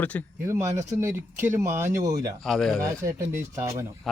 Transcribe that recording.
ഇത് മനസ്സിന്ന് ഒരിക്കലും മാഞ്ഞു പോവില്ല. അതെ. പ്രകാശേട്ടന്റെ ഈ സ്ഥാപനം.